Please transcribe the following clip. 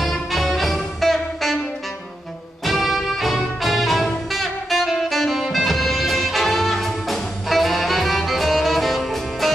(no speech)